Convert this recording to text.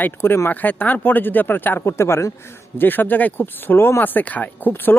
Tight করে মাখায় তারপরে যদি আপনারা চার করতে পারেন, যেসব জায়গায় খুব স্লো মাছে খায়, খুব স্লো।